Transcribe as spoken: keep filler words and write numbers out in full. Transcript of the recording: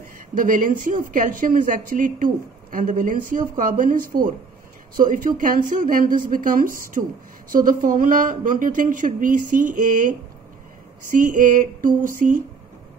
The valency of calcium is actually two and the valency of carbon is four. So if you cancel them, this becomes two. So the formula, don't you think, should be C A, C A two C?